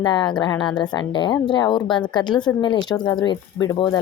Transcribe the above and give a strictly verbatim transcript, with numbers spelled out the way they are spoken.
ಗ್ರಹಣ ಅಂದರೆ ಸಂಡೇ ಅಂದರೆ ಅವ್ರು ಬಂದು ಕದಲಿಸಿದ ಮೇಲೆ ಎಷ್ಟೊತ್ತಿಗಾದರೂ ಎದ್ದು ಬಿಡ್ಬೋದಲ್ಲ.